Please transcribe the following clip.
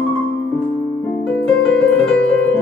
(no speech)